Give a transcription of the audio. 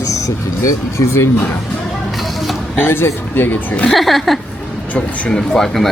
Şu şekilde 250 lira. Dövecek diye geçiyor. Çok düşündüm farkındayım.